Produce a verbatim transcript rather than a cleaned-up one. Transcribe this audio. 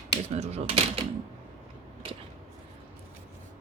Wezmę różowy. Gdzie?